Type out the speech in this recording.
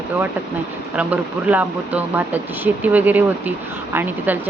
वाटत नाही, कारण भरपूर लांब होतं, भाताची शेती वगैरे होती आणि तिथलच्या.